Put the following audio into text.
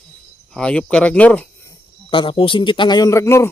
Hayop ka, Ragnor. Tatapusin kita ngayon, Ragnor.